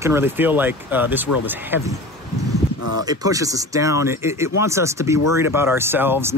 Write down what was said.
Can really feel like this world is heavy. It pushes us down. It wants us to be worried about ourselves.